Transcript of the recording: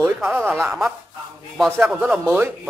Khá là lạ mắt và xe còn rất là mới.